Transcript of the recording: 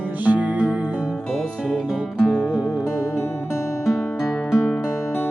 신 벗어놓고.